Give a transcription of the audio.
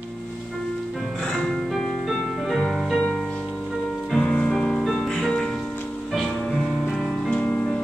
(no speech)